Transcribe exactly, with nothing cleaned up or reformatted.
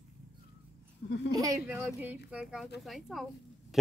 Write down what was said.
E aí, pelo que a gente colocar só em sal.